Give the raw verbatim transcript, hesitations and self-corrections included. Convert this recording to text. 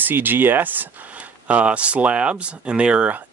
C G S uh, slabs, and they are